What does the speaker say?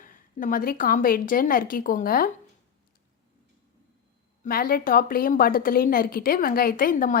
இந்த மாதிரி காம்பை எட்ஜை நறுக்கிக்கோங்க. மேலே டாப்லேயும் பாட்டத்துலேயும் நறுக்கிட்டு வெங்காயத்தை இந்த மாதிரி.